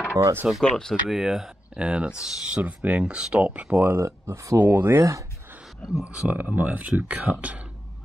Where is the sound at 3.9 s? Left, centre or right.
Right.